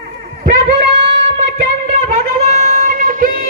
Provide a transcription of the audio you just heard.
प्रभु रामचंद्र भगवान की.